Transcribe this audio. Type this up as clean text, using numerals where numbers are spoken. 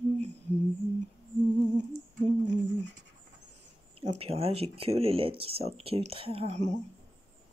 Oh puis là, j'ai que les lettres qui sortent que très rarement.